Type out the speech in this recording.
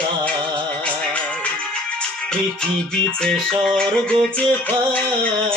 পৃথিবীতে স্বর্গকে পাই।